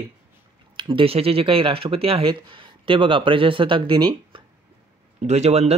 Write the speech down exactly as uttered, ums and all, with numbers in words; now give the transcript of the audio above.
देशाचे जे काही राष्ट्रपती आहेत ते बघा प्रजासत्ताक दिनी ध्वजवंदन.